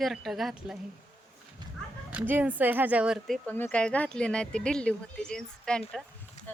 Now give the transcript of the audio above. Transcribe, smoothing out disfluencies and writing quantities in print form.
Shirt घातला आहे, jeans आहे ह्याच्यावरती, पण मी काय घातली नाही, ती ढिल्ली होती जीन्स पॅन्ट.